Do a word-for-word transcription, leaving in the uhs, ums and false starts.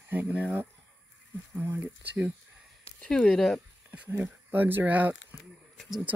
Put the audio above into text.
Hanging out. I don't want to get too, too lit up if the bugs are out, because it's